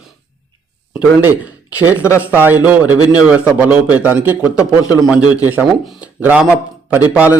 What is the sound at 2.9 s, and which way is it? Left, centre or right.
Speech, centre.